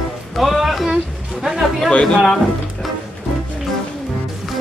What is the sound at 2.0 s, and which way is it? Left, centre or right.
Speech, centre.